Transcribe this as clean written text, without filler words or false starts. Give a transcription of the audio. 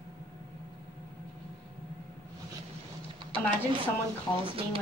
Imagine someone calls me.